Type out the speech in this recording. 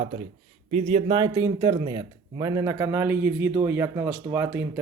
Під'єднайте інтернет. У мене на каналі є відео, як налаштувати інтернет.